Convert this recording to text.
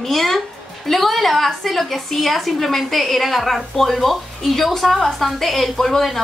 Luego de la base lo que hacía simplemente era agarrar polvo y yo usaba bastante el polvo de